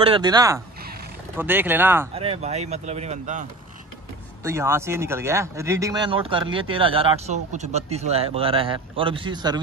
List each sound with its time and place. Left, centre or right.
0.0 s a man's voice: centre
2.1 s speech: centre
4.5 s a man's voice: centre